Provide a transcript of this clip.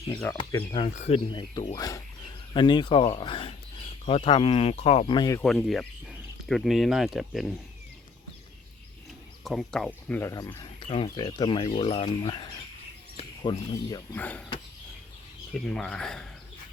นี่ก็เป็นทางขึ้นในตัว อันนี้ก็ เขาทำครอบไม่ให้คนเหยียบ จุดนี้น่าจะเป็น ของเก่านั่นแหละครับตั้งแต่สมัยโบราณมา คนมาเหยียบ ขึ้นมา